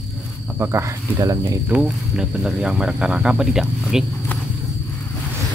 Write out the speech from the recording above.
Apakah di dalamnya itu benar-benar yang merek Tanaka apa tidak? Oke.